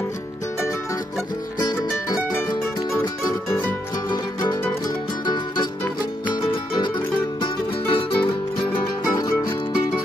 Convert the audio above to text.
(no speech)